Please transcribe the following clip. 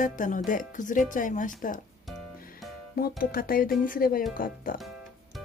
だったので崩れちゃいました。もっと固茹でにすればよかった。